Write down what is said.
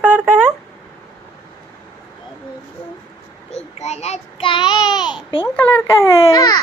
Colour का है? Pink colour का है। पिंक कलर का है। हाँ।